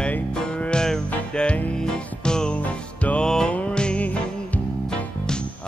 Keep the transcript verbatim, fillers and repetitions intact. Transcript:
Paper every day is full of stories.